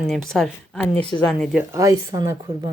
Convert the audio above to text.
Annem sar. Annesi zannediyor. Ay sana kurban.